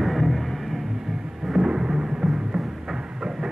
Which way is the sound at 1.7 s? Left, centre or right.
Centre.